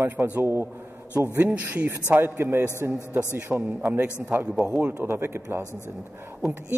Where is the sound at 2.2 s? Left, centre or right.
Right.